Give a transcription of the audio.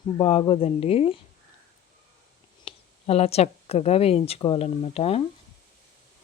బాగోదండి. అలా చక్కగా వేయించుకోవాలన్నమాట.